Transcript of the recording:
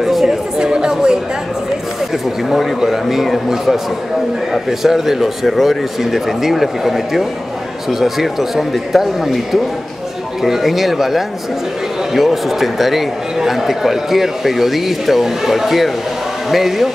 Esta segunda vuelta, Fujimori para mí es muy fácil. A pesar de los errores indefendibles que cometió, sus aciertos son de tal magnitud que en el balance yo sustentaré ante cualquier periodista o en cualquier medio.